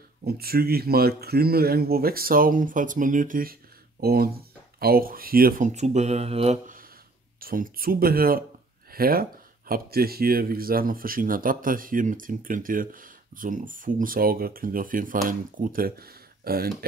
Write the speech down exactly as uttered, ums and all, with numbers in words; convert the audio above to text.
Und zügig mal Krümel irgendwo wegsaugen, falls mal nötig. Und auch hier vom Zubehör, vom Zubehör her habt ihr hier, wie gesagt, noch verschiedene Adapter. Hier mit dem könnt ihr so einen Fugensauger, könnt ihr auf jeden Fall eine gute, äh, in